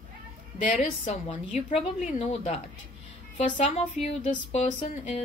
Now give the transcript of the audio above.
There is someone. You probably know that. For some of you, this person